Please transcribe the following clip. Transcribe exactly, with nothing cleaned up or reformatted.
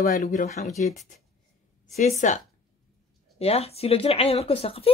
Waa lagu yiri waxaan ujeedid siisa ya silo jilcaya markuusa khafiif.